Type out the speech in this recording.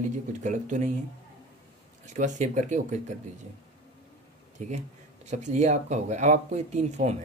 लीजिए कुछ गलत तो नहीं है। उसके बाद सेव करके ओके कर दीजिए, ठीक है। तो सबसे ये आपका होगा। अब आपको ये तीन फॉर्म है।